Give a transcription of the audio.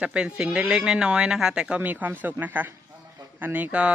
จะเป็นสิ่งเล็กๆน้อยๆนะคะ แต่ก็มีความสุขนะคะ อันนี้ก็